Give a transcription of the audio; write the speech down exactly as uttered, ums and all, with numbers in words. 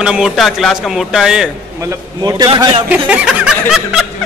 ना मोटा क्लास का मोटा है ये, मतलब मोटे भाई।